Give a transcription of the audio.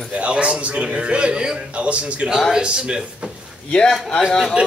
Yeah, Allison's gonna marry. Allison's gonna marry a Smith. Yeah, I.